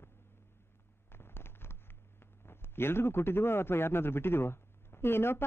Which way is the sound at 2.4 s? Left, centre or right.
Left.